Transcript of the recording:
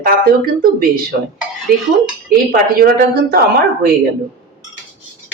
তাতেও কিন্তু বেশ হয়। দেখুন, এই পাটিজোড়াটাও কিন্তু আমার হয়ে গেল।